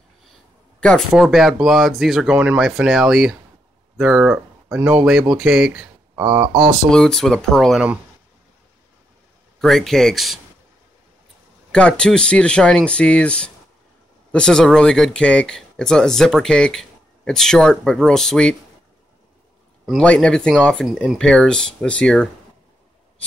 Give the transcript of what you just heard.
Got 4 Bad Bloods. These are going in my finale. They're a no-label cake. All salutes with a pearl in them. Great cakes. Got 2 Sea to Shining Seas. This is a really good cake. It's a zipper cake. It's short but real sweet. I'm lighting everything off in pairs this year.